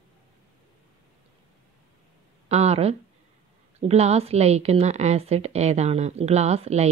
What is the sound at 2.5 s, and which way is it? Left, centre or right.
A woman's voice, right.